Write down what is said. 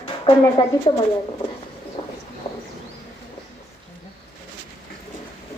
करण्यासाठी समोर यावे.